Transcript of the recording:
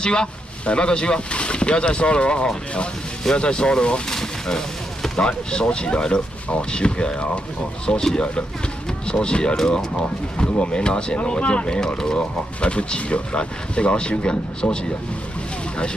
收啊，来，莫阁收啊，不要再收了哦，不要再收了哦，来收起来了，哦，收起来啊，哦，收起来了，收起来了哦，如果没拿钱，我们就没有了哦，来不及了，来，这个我收起来，收起来，来收。